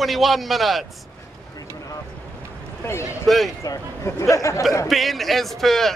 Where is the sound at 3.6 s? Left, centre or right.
Left.